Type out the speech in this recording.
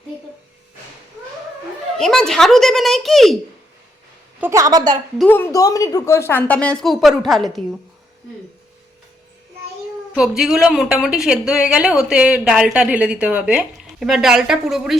এমা ঝাড়ু দেবে নাই কি তোকে? আবার দাঁড়া, 2 मिनट रुको शांता, मैं इसको ऊपर उठा लेती हूँ। সবজিগুলো মোটামুটি সেদ্ধ হয়ে গেলে ওতে ডালটা ঢেলে দিতে হবে। এবার ডালটা পুরোপুরি।